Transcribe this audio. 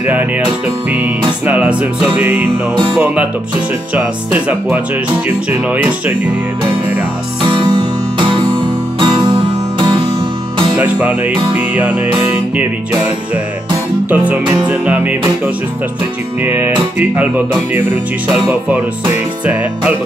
Ranie aż do krwi. Znalazłem sobie inną, bo na to przyszedł czas. Ty zapłaczesz, dziewczyno, jeszcze nie jeden raz. Naćpany i pijany, nie widziałem, że to, co między nami, wykorzystasz przeciw mnie. I albo do mnie wrócisz, albo forsy chcę, albo